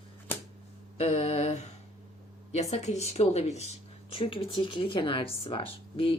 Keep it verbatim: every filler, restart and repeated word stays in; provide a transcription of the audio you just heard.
Ee, yasak ilişki olabilir. Çünkü bir tilkilik enerjisi var. Bir